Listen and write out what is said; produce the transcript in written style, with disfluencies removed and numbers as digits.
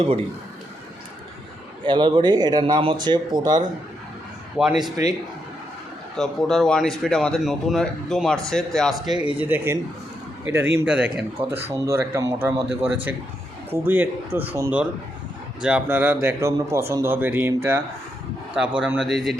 Body, alloy body, এটার নাম হচ্ছে porter one speed. তো porter one speed আমাদের নতুন একদম আসছে। তো আজকে এই যে দেখেন, এটা রিমটা দেখেন কত সুন্দর একটা মোটার মধ্যে করেছে, খুবই একটু সুন্দর, যা আপনারা দেখলেও আপনার পছন্দ হবে রিমটা। তারপরে আপনাদের এই যে।